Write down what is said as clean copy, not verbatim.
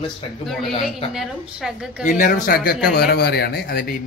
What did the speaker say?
Shrug മോഡലാണ്. ഇന്നറും ഷ്രഗൊക്കെ ഇന്നറും ഷ്രഗൊക്കെ വേറെ വേറെയാണ്. അതിന്റെ.